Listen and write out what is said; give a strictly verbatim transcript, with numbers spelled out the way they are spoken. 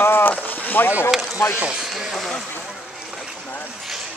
Uh, Michael. Michael.